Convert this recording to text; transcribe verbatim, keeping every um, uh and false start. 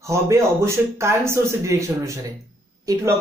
হবে অবশ্যই কারেন্ট সোর্সের ডিরেকশন অনুসারে। একটু।